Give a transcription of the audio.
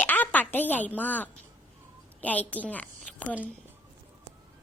อ้าปากได้ใหญ่มาก ใหญ่จริงอะทุกคน